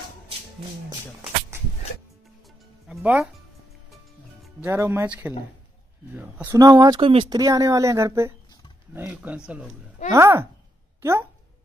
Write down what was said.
अब्बा जा रहा हूँ मैच खेलने। सुना हूँ आज कोई मिस्त्री आने वाले हैं घर पे। नहीं, कैंसिल हो गया। हाँ, क्यों?